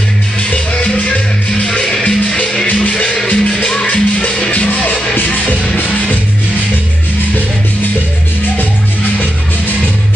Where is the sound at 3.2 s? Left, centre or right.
Left.